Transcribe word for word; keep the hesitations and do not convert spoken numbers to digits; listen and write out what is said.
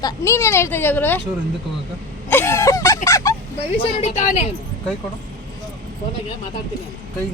ನೀನೇನು ಹೇಳ್ತಾ ಇದೀಯ ಗುರುವೆ? ಚೂರು ಹಿಂದಕ್ಕೆ ಹೋಗಕ್ಕ. ಭವಿಷ್ಯ ನುಡಿತಾವನೆ. ಕೈ ಕೊಡು, ಕೈ.